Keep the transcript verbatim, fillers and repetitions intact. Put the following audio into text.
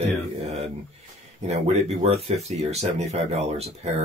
Yeah. And, you know, would it be worth fifty or seventy-five dollars a pair?